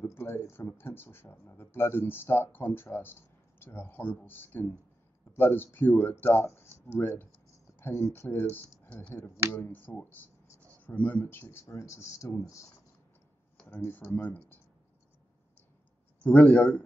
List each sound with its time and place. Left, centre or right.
0.0 s speech: left
13.7 s speech: left
16.3 s speech: centre